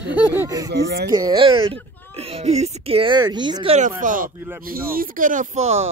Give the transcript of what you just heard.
He's scared. He's scared. He's gonna fall. He's gonna fall.